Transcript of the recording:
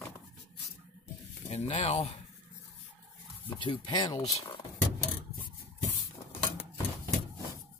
And now the two panels.